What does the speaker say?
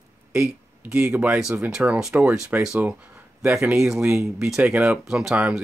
8 gigabytes of internal storage space, so that can easily be taken up sometimes.